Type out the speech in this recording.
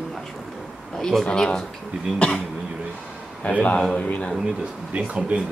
Much water. But yesterday was okay. He didn't drink, he didn't urinate. Then Have lah, urine ah. Only the didn't complain.